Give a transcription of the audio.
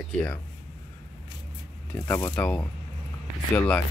Aqui, ó. Tentar botar o celular.